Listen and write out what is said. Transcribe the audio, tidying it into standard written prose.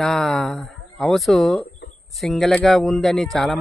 నా హౌస్ సింగిల్గా ఉందని చాలా.